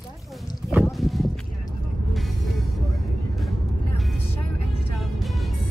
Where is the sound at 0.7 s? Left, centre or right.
Centre.